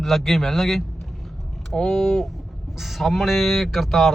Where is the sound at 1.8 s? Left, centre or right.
Centre.